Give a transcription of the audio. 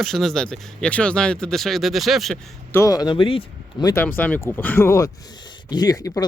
Не знаєте. Якщо знаєте, де дешевше, то наберіть, ми там самі купимо. От. Їх і